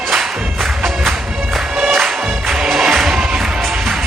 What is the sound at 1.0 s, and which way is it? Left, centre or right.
Music, centre.